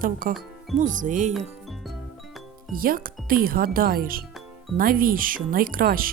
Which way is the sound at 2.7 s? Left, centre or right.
Right.